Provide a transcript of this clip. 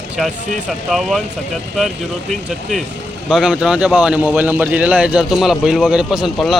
8657770336. बघा मित्रांनो, त्या भावाने मोबाईल नंबर दिलेला आहे. जर तुम्हाला बैल वगैरे पसंत पडला.